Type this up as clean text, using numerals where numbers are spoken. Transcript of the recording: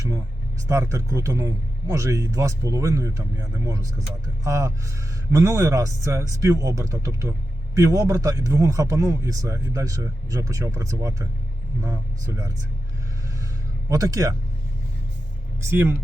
Стартер крутанув, може, і 2,5, там я не можу сказати. А минулий раз це з пів оберта, тобто пів оберта, і двигун хапанув, і все. І далі вже почав працювати на солярці. Отаке. Всім.